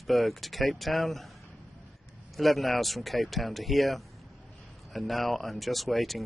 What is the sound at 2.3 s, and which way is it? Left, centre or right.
Speech, centre.